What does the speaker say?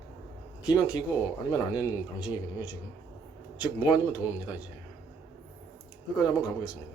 기면 기고 아니면 아닌 방식이거든요, 지금. 즉 뭐 아니면 도입니다, 이제. 끝까지 한번 가보겠습니다.